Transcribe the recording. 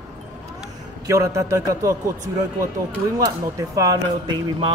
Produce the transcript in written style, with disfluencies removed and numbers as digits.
Kia ora tātou katoa, ko Tūraukawa tōku ingoa, nō te whānau o te iwi Māori.